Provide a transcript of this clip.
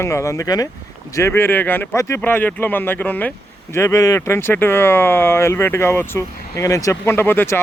కాదు. అందుకని జేబీఏరియా కానీ ప్రతి ప్రాజెక్టులో మన దగ్గర ఉన్నాయి. జేబీఏరియా trend set elevate కావచ్చు. ఇంకా నేను చెప్పుకుంటా పోతే చాలా.